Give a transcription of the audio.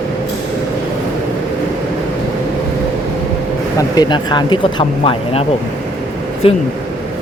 มันเป็นอาคารที่เขาทำใหม่นะครับผม ซึ่ง